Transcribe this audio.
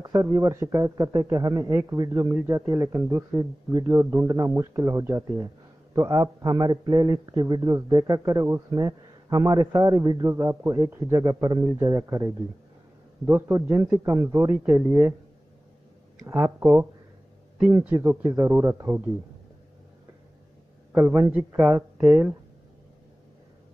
अक्सर व्यूअर शिकायत करते हैं कि हमें एक वीडियो मिल जाती है लेकिन दूसरी वीडियो ढूंढना मुश्किल हो जाती है। तो आप हमारे प्लेलिस्ट की वीडियोस देखा करें, उसमें हमारे सारे वीडियोस आपको एक ही जगह पर मिल जाया करेगी। दोस्तों, जिनसी कमज़ोरी के लिए आपको तीन चीज़ों की ज़रूरत होगी। कलौंजी का तेल,